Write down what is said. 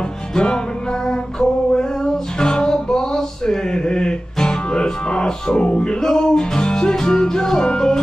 Number 9, Colwell Straw Boss said, hey, bless my soul, you low 16 ton.